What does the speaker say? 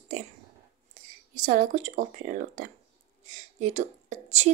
हैं। ये सारा कुछ ऑप्शनल होता है। ये तो अच्छी।